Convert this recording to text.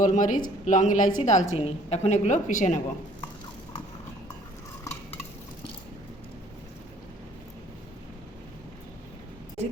গোলমরিচ, লং ইলাইচি, দালচিনি। এখন এগুলো পিষে নেব।